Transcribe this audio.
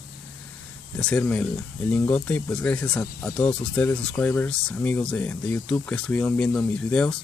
hacerme el lingote. Y pues gracias a todos ustedes, subscribers, amigos de YouTube que estuvieron viendo mis videos.